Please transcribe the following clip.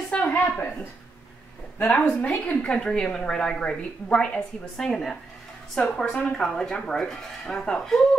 So happened that I was making country ham and red eye gravy right as he was saying that. So, of course, I'm in college, I'm broke, and I thought, ooh,